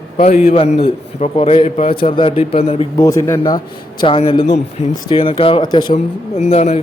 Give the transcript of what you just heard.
ഇപ്പോൾ ഈ വന്നത്. ഇപ്പോൾ കുറേ ഇപ്പോൾ ചെറുതായിട്ട് ഇപ്പോൾ എന്താണ് ബിഗ് ബോസിന്റെ തന്നെ ചാനലിൽ നിന്നും ഇൻസ്റ്റയിൽ നിന്നൊക്കെ അത്യാവശ്യം എന്താണ്.